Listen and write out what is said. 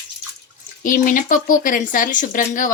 ఈ మినపప్పు ఒక 2 సార్లు శుభ్రంగా.